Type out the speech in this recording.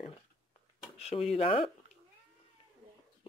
Should we do that?